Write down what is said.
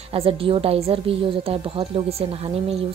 As a डिओडाइजर भी use होता है, बहुत लोग इसे नहाने में यूज़।